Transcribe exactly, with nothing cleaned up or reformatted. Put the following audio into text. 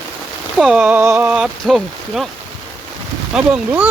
ปอดโถพี่น้อง มาเบิ่งดู